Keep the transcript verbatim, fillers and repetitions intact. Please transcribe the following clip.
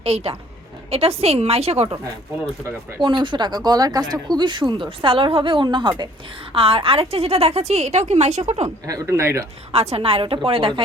এইটা এটা same Maisha cotton. হ্যাঁ, পনেরোশো টাকা প্রাইস। পনেরোশো টাকা। গলার কাজটা খুবই সুন্দর, সালোয়ার হবে, ওড়না হবে। আর আরেকটা যেটা দেখাচ্ছি, এটাও কি মাইশা কটন? হ্যাঁ, ওটা নাইরা। আচ্ছা, নাইরা, ওটা পরে দেখাই।